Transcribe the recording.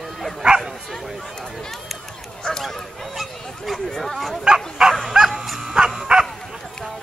I didn't see why it had to be spotted, I guess. Maybe.